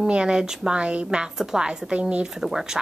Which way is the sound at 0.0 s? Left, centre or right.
Centre.